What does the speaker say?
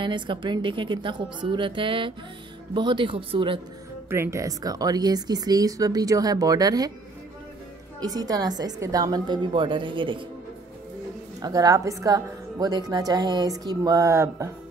इसका प्रिंट देखें कितना खूबसूरत है, बहुत ही खूबसूरत प्रिंट है इसका। और ये इसकी स्लीव्स पे भी जो है बॉर्डर है, इसी तरह से इसके दामन पे भी बॉर्डर है। ये देखें, अगर आप इसका वो देखना चाहें, इसकी।